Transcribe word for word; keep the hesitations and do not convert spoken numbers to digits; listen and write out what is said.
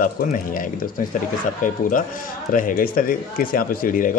आपको नहीं आएगी दोस्तों। इस तरीके से आपका ये पूरा रहेगा, इस तरीके से यहाँ पे सीढ़ी रहेगा।